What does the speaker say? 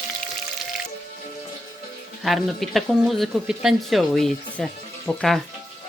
Гарно під таку музику підтанцьовується, поки.